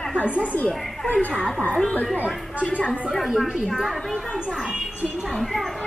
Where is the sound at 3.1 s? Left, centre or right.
Centre.